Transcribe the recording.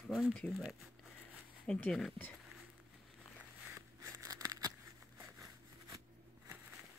Going to, but I didn't.